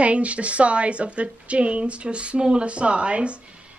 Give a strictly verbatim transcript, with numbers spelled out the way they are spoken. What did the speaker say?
Change the size of the jeans to a smaller size.